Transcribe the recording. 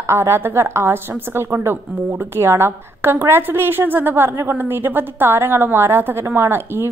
ആരാധകർ ആശംസകൾ കൊണ്ട് മൂടുകയാണ്. കൺഗ്രാറ്റുലേഷൻസ് എന്ന് പറഞ്ഞുകൊണ്ട് നിരവധി താരങ്ങളും ആരാധകരുമാണ് ഈ